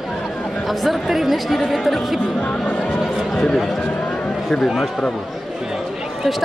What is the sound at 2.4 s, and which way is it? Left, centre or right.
Speech, left.